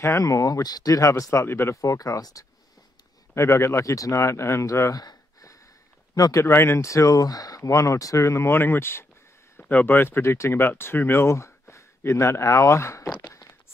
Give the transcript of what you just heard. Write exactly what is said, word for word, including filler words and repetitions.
Canmore, which did have a slightly better forecast. Maybe I'll get lucky tonight and uh, not get rain until one or two in the morning, which they were both predicting about two mil in that hour.